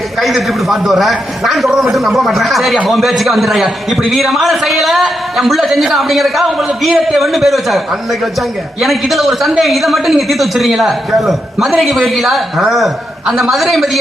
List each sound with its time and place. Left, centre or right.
0.2 s a man's voice: centre